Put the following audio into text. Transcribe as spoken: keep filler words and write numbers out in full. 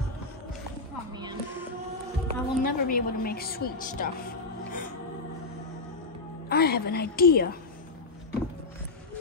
Oh man, I will never be able to make sweet stuff. I have an idea.